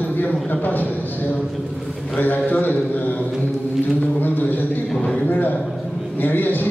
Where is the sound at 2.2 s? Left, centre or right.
Left.